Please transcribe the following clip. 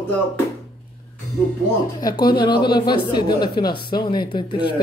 No ponto. A corda nova ela vai cedendo a afinação, né? Então tem que